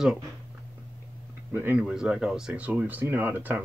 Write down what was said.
So, but anyways, like I was saying, so we've seen her out of time.